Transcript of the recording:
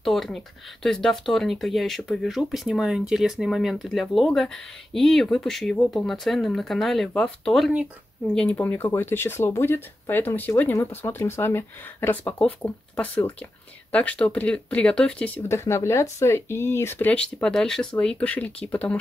Вторник. То есть до вторника я еще повяжу, поснимаю интересные моменты для влога и выпущу его полноценным на канале во вторник. Я не помню, какое это число будет, поэтому сегодня мы посмотрим с вами распаковку посылки. Так что приготовьтесь вдохновляться и спрячьте подальше свои кошельки, потому